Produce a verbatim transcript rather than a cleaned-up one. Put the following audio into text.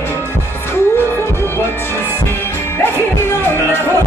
Scusami, But you see, perché non.